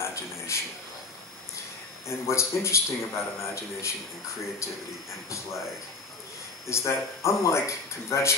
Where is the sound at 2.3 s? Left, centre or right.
Left.